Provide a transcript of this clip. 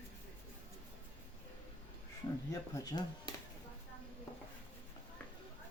Şöyle yapacağım.